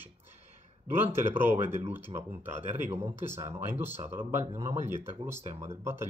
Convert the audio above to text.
Durante le prove dell'ultima puntata, Enrico Montesano ha indossato una maglietta con lo stemma del battaglione.